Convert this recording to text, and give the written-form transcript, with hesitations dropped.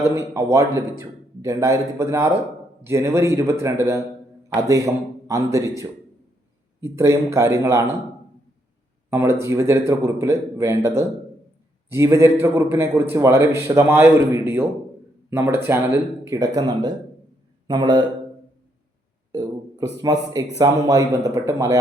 Academy award ലഭിച്ചു. 2016 ജനുവരി 22-ന് അദ്ദേഹം അന്തരിച്ചു. ഇത്രയും കാര്യങ്ങളാണ് നമ്മൾ ജീവചരിത്രക്കുറിപ്പിൽ വേണ്ടത്. ജീവചരിത്രക്കുറിപ്പിനെ കുറിച്ച് വളരെ വിശദമായ ഒരു വീഡിയോ നമ്മുടെ ചാനലിൽ കിടക്കുന്നുണ്ട്. നമ്മൾ ക്രിസ്മസ് എക്സാമുമായി ബന്ധപ്പെട്ട് മലയാള.